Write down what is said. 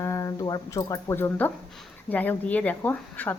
দুয়ার চৌকাঠ পর্যন্ত। যাই হোক, দিয়ে দেখো সব।